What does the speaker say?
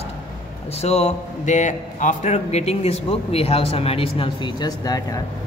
So after getting this book, we have some additional features that are.